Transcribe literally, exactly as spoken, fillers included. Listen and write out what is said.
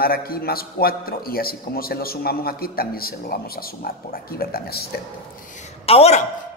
Aquí más cuatro y así como se lo sumamos aquí, también se lo vamos a sumar por aquí, ¿verdad, mi asistente? Ahora,